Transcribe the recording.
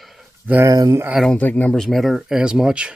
then I don't think numbers matter as much.